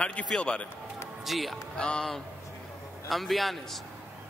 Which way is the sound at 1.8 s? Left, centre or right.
Centre.